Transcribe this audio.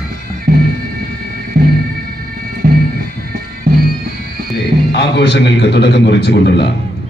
ആഘോഷങ്ങൾക്ക് തുടക്കം കുറിച്ചുകൊണ്ടുള്ള.